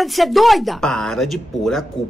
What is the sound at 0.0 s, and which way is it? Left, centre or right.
Speech, centre.